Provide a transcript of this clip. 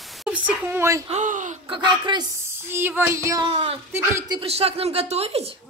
Пупсик мой, какая красивая! Ты пришла к нам готовить?